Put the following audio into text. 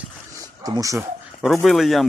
Тому що робили ямку.